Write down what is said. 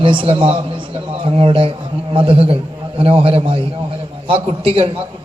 അലൈഹി വസല്ലമ തങ്ങളുടെ മദ്ഹുകൾ മനോഹരമായി ആ കുട്ടികൾ.